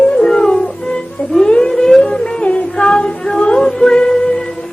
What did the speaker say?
လို့တပြေဒီမေကောင်းစိုးကွယ်။